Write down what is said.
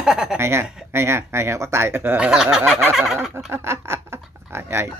Hay ha, hay ha, hay ha, bắt tay. Hay hay.